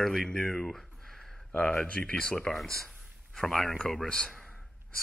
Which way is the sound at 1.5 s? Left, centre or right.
Left.